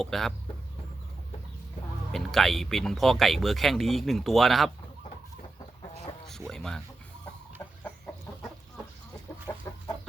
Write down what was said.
นะครับ เป็นไก่เป็นพ่อไก่เบอร์แข้งดีอีกหนึ่งตัวนะครับ สวยมาก